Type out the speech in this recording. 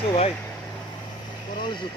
ভাই।